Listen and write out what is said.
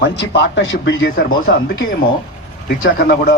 మంచి partnership build చేశారు. బహుశా అందుకే ఏమో రిచా కన్నా కూడా.